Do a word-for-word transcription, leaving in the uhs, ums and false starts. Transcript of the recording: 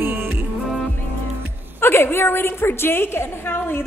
Okay, we are waiting for Jake and Hallie.